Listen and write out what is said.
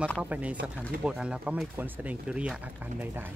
เมื่อเข้าไปในสถานที่โบราณแล้วก็ไม่ควรแสดงกิริยาอาการใด